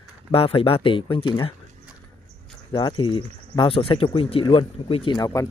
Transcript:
3,3 tỷ quý anh chị nhé. Giá thì bao sổ sách cho quý anh chị luôn. Quý anh chị nào quan